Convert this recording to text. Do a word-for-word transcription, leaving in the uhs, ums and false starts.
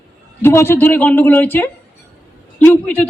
দু বছর ধরে গন্ডগোল হয়েছে। ইউপিতে।